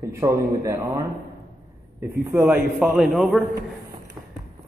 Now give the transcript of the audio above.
Controlling with that arm. If you feel like you're falling over,